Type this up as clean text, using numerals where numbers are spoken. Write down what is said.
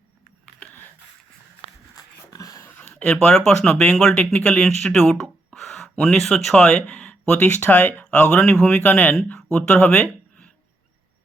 এরপরের প্রশ্ন, Bengal technical institute 1906 প্রতিষ্ঠায় অগ্রণী ভূমিকা নেন? উত্তর হবে